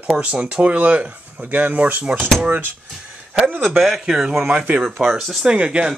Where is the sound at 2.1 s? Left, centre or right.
Centre.